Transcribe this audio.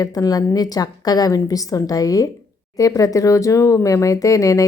కీర్తనలన్నీ చక్కగా వినిపిస్తుంటాయి. అయితే ప్రతిరోజు నేనైతే.